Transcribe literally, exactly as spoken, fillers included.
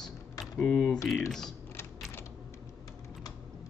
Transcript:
Movies.